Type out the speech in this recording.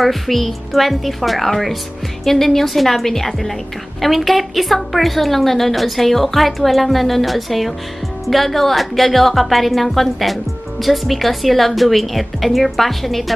For free, 24 hours. Yun din yung sinabi ni Ate Laika. I mean, kahit isang person lang nanonood sa'yo o kahit walang nanonood sa'yo, gagawa at gagawa ka pa rin ng content just because you love doing it and you're passionate.